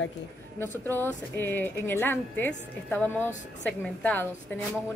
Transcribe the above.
Aquí. Nosotros en el antes estábamos segmentados, teníamos